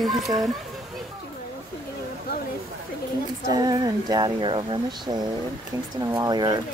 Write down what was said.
He said. Kingston and Daddy are over in the shade. Kingston and Wally are